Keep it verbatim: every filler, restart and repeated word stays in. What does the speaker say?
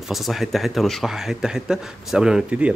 نفصصها حتة حتة ونشرحها حتة حتة. بس قبل ما نبتدي.